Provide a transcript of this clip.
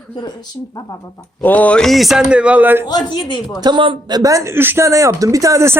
Dur şimdi baba baba. Oo, iyi, sen de vallahi. 17 bu. Tamam, ben 3 tane yaptım. Bir tane de sen.